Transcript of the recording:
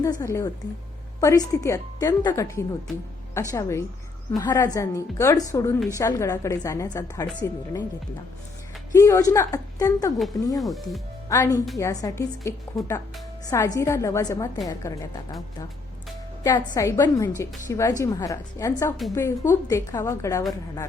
झाले होते. परिस्थिती अत्यंत कठीण होती. अशा वेळी महाराजांनी गड सोडून विशालगडाकडे जाण्याचा धाडसी निर्णय घेतला. ही योजना अत्यंत गोपनीय होती आणि यासाठीच एक खोटा साजिरा लवाजमा तयार करण्यात आला होता. त्यात साईबन म्हणजे शिवाजी महाराज यांचा हुबेहूब देखावा गडावर राहणार.